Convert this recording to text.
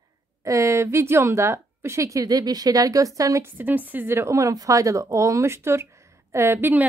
Videomda bu şekilde bir şeyler göstermek istedim sizlere. Umarım faydalı olmuştur. Bilmeyen